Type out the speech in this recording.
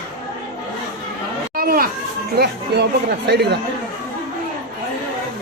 రా, సైడ్కి రా.